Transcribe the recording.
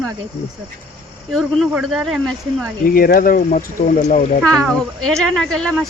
ಆಗೈತ್ರಿ ಸರ್. ಇವ್ರಿಗೂ ಹೊಡೆದಾರ, MLCನೂ ಆಗೈತಿ. ಈಗ ಏರಿಯಾದಾಗ ಮಚ್ಚು ತೊಗೊಂಡೆಲ್ಲ ಓಡಾಡ್ತಾರೆ. ಏರಿಯಾನಾಗೆಲ್ಲ.